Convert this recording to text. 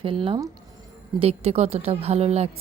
ফেললাম। দেখতে কতটা ভালো লাগছে।